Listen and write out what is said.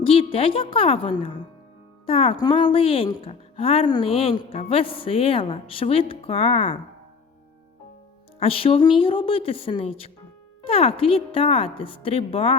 Діти, а яка вона? Так, маленька, гарненька, весела, швидка. А що вміє робити синичка? Так, літати, стрибати.